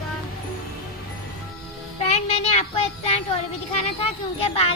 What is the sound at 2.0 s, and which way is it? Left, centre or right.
Speech, centre.